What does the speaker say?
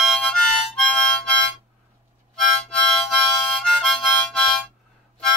(no speech)